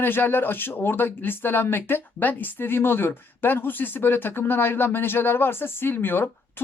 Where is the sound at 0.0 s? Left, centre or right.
Left.